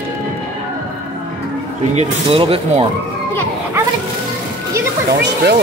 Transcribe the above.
So you can get just a little bit more. Okay, you can put Don't spill.